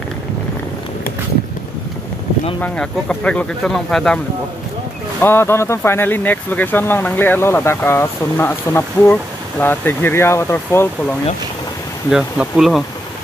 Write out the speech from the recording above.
Non bang ako kaprek location long phadam lembo. Oh, don atum finally next location long nangle lo ladak Sonapur la Teghiria waterfall polong ya. Ya, lapu lo.